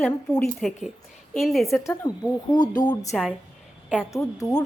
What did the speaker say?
পুরী থেকে। এই লেজারটা না বহু দূর যায়, এত দূর।